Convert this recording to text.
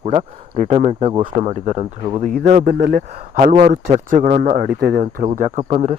ಕೂಡ ರಿಟೈರ್ಮೆಂಟ್ನ ಘೋಷಣೆ ಮಾಡಿದ್ದಾರೆ ಅಂತ ಹೇಳ್ಬೋದು. ಇದರ ಬೆನ್ನಲ್ಲೇ ಹಲವಾರು ಚರ್ಚೆಗಳನ್ನು ನಡೀತಾ ಇದೆ ಅಂತ ಹೇಳ್ಬೋದು. ಯಾಕಪ್ಪ ಅಂದರೆ